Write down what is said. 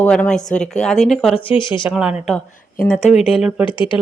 പോവുകയാണ് മൈസൂർക്ക്. അതിന്റെ കുറച്ച് വിശേഷങ്ങളാണ് കേട്ടോ ഇന്നത്തെ വീഡിയോയിൽ ഉൾപ്പെടുത്തിയിട്ടുള്ളത്.